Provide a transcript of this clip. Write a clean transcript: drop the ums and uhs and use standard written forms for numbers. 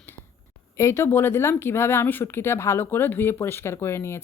এই তো বলে দিলাম কিভাবে আমি শুটকিটা ভালো করে ধুয়ে পরিষ্কার করে নিয়েছি।